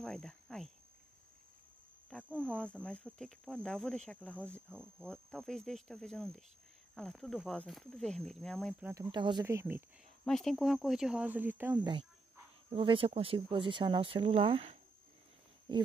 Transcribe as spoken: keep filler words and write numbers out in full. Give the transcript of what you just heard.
Vai dar. Aí. Tá com rosa, mas vou ter que podar. Eu vou deixar aquela rosa, ro, talvez deixe, talvez eu não deixe. Olha lá, tudo rosa, tudo vermelho. Minha mãe planta muita rosa vermelha. Mas tem com uma cor de rosa ali também. Eu vou ver se eu consigo posicionar o celular. E